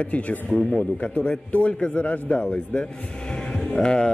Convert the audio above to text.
Эротическую моду, которая только зарождалась, да?